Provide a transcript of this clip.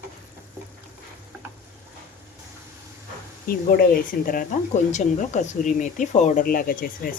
ఇవి కూడా వేసిన తర్వాత కొంచెంగా కసూరి మేతి పౌడర్ లాగా చేసి.